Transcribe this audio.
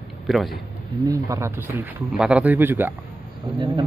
Berapa sih? Ini 400.000. 400.000 juga. Soalnya ini kan.